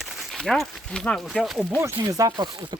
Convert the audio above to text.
Я не знаю, от я обожнюю запах.